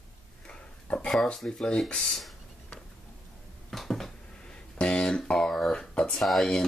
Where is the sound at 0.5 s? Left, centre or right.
Left.